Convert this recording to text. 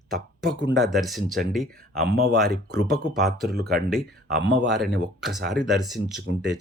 తప్పకుండా దర్శించండి. అమ్మవారి కృపకు పాత్రులు కండి. అమ్మవారిని ఒక్కసారి దర్శించుకుంటే.